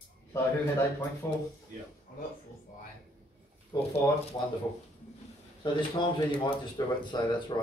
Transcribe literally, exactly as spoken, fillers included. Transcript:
So who had eight point four? Yeah. I got four five. Four five, wonderful. So there's times when you might just do it and say that's right.